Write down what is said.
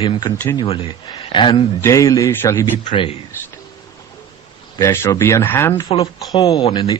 Him continually, and daily shall he be praised. There shall be an handful of corn in the